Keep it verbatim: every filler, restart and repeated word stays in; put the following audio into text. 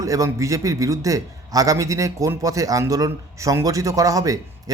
এবং বিজেপির বিরুদ্ধে আগামী দিনে কোন পথে আন্দোলন সংগঠিত করা হবে।